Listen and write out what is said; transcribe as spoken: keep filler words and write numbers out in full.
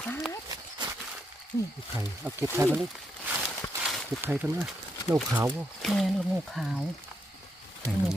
ไข่เอาเก็บไข่มาเลย เก็บไข่กันมาเราขาวบ่ แม่นละโงกขาว ไข่